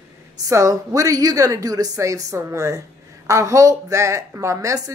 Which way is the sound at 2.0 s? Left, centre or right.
Right.